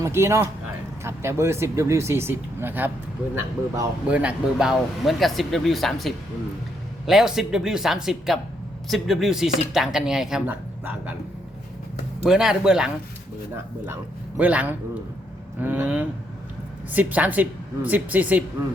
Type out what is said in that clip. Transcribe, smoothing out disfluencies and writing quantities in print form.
เมื่อกี้เนาะ ใช่ ครับแต่เบอร์ 10W40 นะครับ เบอร์หนักเบอร์เบา เบอร์หนักเบอร์เบาเหมือนกับ 10W30 อืม แล้ว 10W30 กับ 10W40 ต่างกันยังไงครับ หนักต่างกัน เบอร์หน้าหรือเบอร์หลัง เบอร์หน้าเบอร์หลัง เบอร์หลัง อืม 10 30 อืม 10 40 อืม